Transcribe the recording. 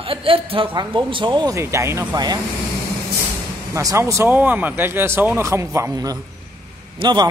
Ít ít thôi, khoảng 4 số thì chạy nó khỏe. Mà 6 số mà cái số nó không vòng nữa, nó vòng.